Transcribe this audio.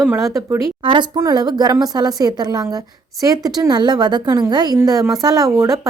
மிளகாத்தூள் பொடி, அரை ஸ்பூன் அளவு கரம் மசாலா சேர்த்துடலாங்க. சேர்த்துட்டு நல்லா வதக்கணுங்க. இந்த மசாலாவோட